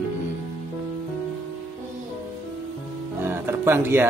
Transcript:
Nah, terbang dia.